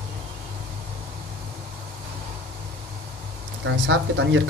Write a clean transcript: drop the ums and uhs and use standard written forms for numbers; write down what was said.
Càng sát với tán nhiệt.